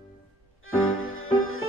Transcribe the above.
(no speech)